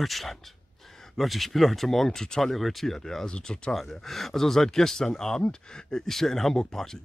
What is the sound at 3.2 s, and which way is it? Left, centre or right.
Speech, centre.